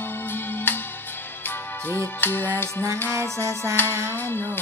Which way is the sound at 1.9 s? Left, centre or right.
Left.